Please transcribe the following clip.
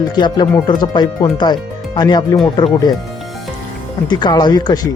की आपल्या मोटरचा पाईप कोणता आहे आणि आपली मोटर कुठे आहे आणि ती काढावी कशी.